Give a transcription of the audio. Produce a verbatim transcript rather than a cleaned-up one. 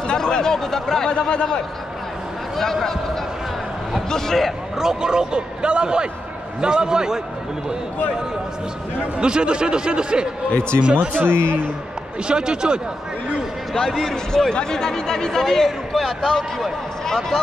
Вторую ногу заправь. Давай, давай, давай. Заправь. Души! Руку, руку! Головой! Головой! Души, души, души, души! Эти эмоции. Еще чуть-чуть. Дави рукой. Дави, дави, дави, дави. Рукой отталкивай. Отталкивай.